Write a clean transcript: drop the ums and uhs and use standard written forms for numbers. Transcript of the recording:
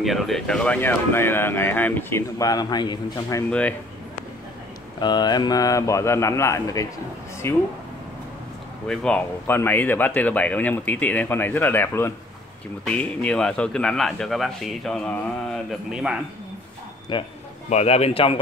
Nhà đồ điện chào các bác nhé. Hôm nay là ngày 29 tháng 3 năm 2020. Em bỏ ra nắn lại một cái xíu cái vỏ của con máy rửa bát TL7 các bác nhé, một tí tị đây, con này rất là đẹp luôn, chỉ một tí nhưng mà thôi cứ nắn lại cho các bác tí cho nó được mỹ mãn. Đây, bỏ ra bên trong.